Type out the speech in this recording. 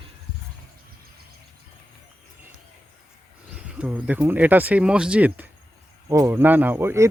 তো দেখুন, এটা সেই মসজিদ। ও না না, ও।